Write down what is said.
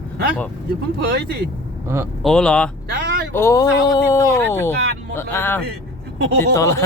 ฮะอย่าเพิ่งเผยสิ เออโอ้เหรอ ใช่ โอ้ ผมสาวติดต่อราชการหมดเลย อ้าว พี่ ติดต่อ